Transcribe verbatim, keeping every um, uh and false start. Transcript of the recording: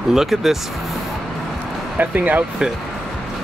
Look at this effing outfit.